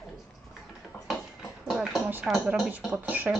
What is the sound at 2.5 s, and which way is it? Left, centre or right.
Speech, centre.